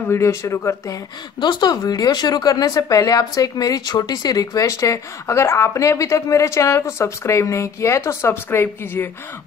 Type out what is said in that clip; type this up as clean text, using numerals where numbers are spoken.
Video शुरू करते हैं। दोस्तों, वीडियो शुरू करने से पहले आपसे एक मेरी छोटी सी रिक्वेस्ट है, अगर आपने अभी तक मेरे चैनल को सब्सक्राइब नहीं किया है तो सब्सक्राइब कीजिए।